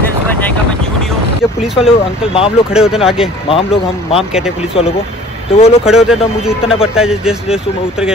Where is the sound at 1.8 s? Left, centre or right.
Centre.